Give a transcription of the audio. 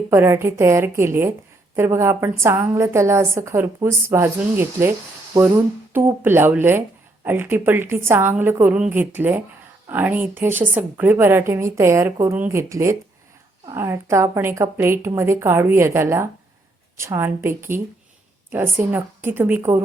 पराठे तयार केले आहेत. तर बघा, आपण चांगलं त्याला असं खरपूस भाजून घेतलं आहे, वरून तूप लावलं आहे, अलटीपलटी चांगलं करून घेतलं आहे आणि इथे असे सगळे पराठे मी तयार करून घेतलेत. आता आपण एका प्लेटमध्ये काढूया त्याला छानपैकी. असे नक्की तुम्ही करून.